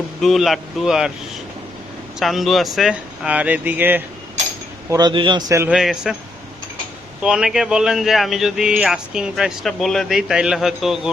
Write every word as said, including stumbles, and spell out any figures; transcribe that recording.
গুড্ডু, লাড্ডু আর চান্দু আছে, আর এদিকে ওরা দুজন সেল হয়ে গেছে। তো অনেকে বলেন যে আমি যদি আস্কিং প্রাইসটা বলে দেই তাইলে হয়তো।